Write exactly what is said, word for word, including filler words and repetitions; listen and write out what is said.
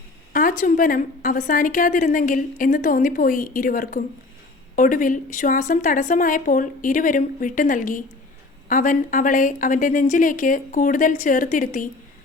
ആ ചുംബനം അവസാനിക്കാതിരുന്നെങ്കിൽ എന്ന് തോന്നിപ്പോയി ഇരുവർക്കും. ഒടുവിൽ ശ്വാസം തടസ്സമായപ്പോൾ ഇരുവരും വിട്ടു നൽകി. അവൻ അവളെ അവൻ്റെ നെഞ്ചിലേക്ക് കൂടുതൽ ചേർത്തിരുത്തി.